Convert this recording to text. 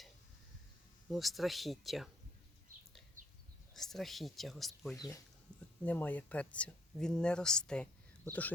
Ну, страхіття. Страхіття Господнє. Немає перцю. Він не росте. Ото, що